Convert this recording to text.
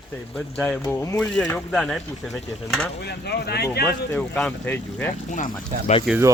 બધાએ બહુ અમૂલ્ય યોગદાન આપ્યું છે વેકેશનમાં. બહુ મસ્ત એવું કામ થઈ ગયું છે. બાકી જો.